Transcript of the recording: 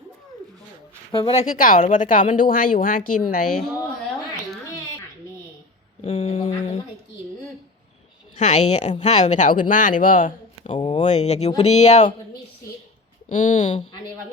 เพิ่นบ่ได้คือเก่าแล้วบ่แต่เก่ามันดุหาอยู่หากินได หายแม่หายแม่ อื แต่บ่หาก็มาให้กิน หายหายไปเฒ่าขึ้นมานี่บ่โอ้ยอยากอยู่ผู้เดียว เพิ่นมีสิทธิ์ อืม อันนี้ว่า